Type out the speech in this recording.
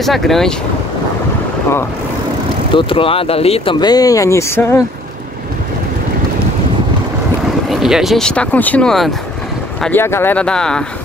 Grande. Ó, do outro lado ali também a Nissan. E a gente está continuando. Ali a galera da